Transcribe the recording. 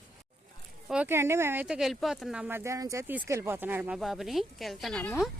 Okay అండి, మేమైతే వెళ్ళిపోతున్నాం. మధ్యాహ్నం నుంచి తీసుకెళ్ళిపోతున్నాడు మా బాబుని, వెళ్తున్నాము.